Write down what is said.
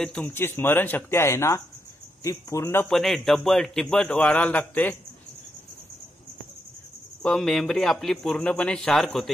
तुमची स्मरणशक्ती आहे ना, ती पूर्णपणे डबल टिबल वाढायला लागते व मेमरी आपली पूर्णपणे शार्प होते.